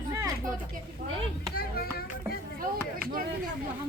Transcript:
Sağ ol, hoş geldiniz.